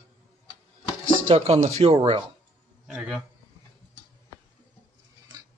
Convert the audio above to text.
Stuck on the fuel rail. There you go.